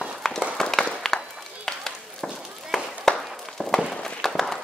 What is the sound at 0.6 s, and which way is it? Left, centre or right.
Applause, centre.